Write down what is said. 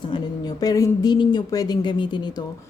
Ng ano ninyo. Pero hindi ninyo pwedeng gamitin ito.